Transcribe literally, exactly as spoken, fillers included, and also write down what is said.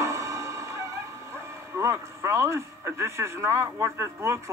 Look, fellas, this is not what this looks